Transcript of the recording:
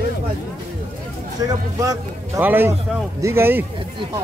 Chega pro banco. Fala aí. Diga aí.